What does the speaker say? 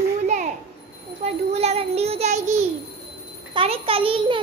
धूल है ऊपर, धूल है, गंदी हो जाएगी। अरे कलील।